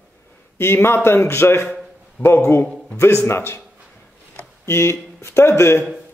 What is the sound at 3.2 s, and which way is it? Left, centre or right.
Speech, left.